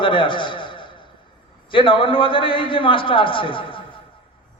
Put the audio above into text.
বাজারে আসছে, যে নবান্ন বাজারে এই যে মাছটা আসছে।